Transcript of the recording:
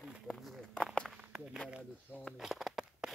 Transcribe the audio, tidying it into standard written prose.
Për jetë, që Mera Lushani.